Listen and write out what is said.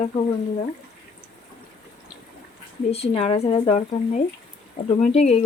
দেখো বন্ধুরা, বেশি নাড়াচাড়া দরকার নেই, অটোমেটিক।